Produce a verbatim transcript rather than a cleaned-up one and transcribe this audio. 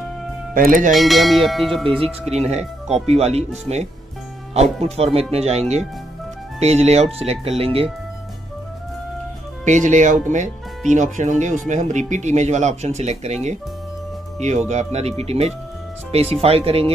पहले जाएंगे हम, ये अपनी जो बेसिक स्क्रीन है कॉपी वाली, उसमें आउटपुट फॉर्मेट में जाएंगे, page layout select कर लेंगे। पेज लेआउट में तीन ऑप्शन होंगे, उसमें हम रिपीट इमेज वाला ऑप्शन सिलेक्ट करेंगे। ये होगा अपना repeat image. Specify करेंगे।